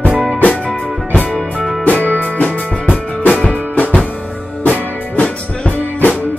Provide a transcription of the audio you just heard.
When it's done.